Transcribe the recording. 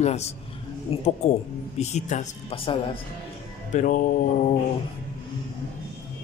Un poco viejitas, pasadas, pero.